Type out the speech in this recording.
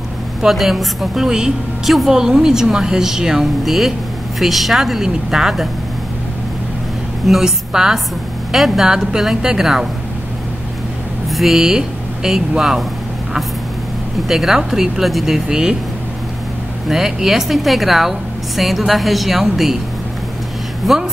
Podemos concluir que o volume de uma região D, fechada e limitada, no espaço é dado pela integral V é igual a integral tripla de dV, né? E esta integral sendo da região D. Vamos